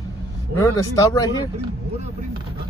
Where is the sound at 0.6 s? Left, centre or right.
Centre.